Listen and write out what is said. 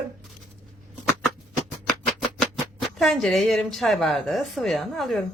Tencereye yarım çay bardağı sıvı yağını alıyorum.